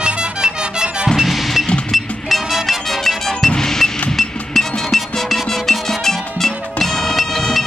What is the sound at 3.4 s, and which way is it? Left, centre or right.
Music, centre.